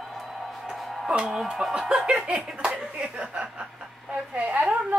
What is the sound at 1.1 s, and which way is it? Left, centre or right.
Speech, centre.